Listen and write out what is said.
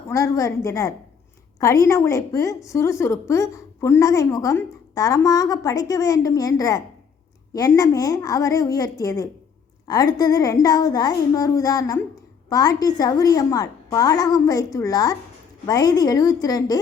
உணர்வு அருந்தினர். கடின உழைப்பு, சுறுசுறுப்பு, புன்னகை முகம், தரமாக படைக்க வேண்டும் என்ற எண்ணமே அவரை உயர்த்தியது. அடுத்தது ரெண்டாவதாக இன்னொரு உதாரணம், பாட்டி சௌரியம்மாள் பாலகம் வைத்துள்ளார். வயது 72.